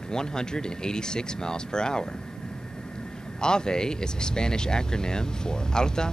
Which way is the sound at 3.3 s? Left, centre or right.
Left.